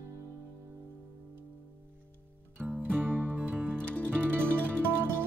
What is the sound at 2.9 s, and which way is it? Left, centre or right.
Music, right.